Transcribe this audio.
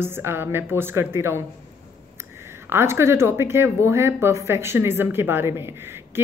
मैं पोस्ट करती रहूँ। आज का जो टॉपिक है वो है परफेक्शनिज्म के बारे में कि।